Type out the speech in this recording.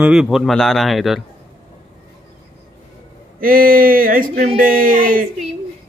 में भी बहुत मज़ा आ रहा है इधर। ए ice cream day.